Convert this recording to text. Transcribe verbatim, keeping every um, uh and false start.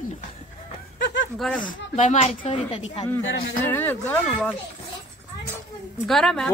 गरम है। भाई हमारी छोरी तो दिखा दे। गरम है, गरम है, बहुत गरम है।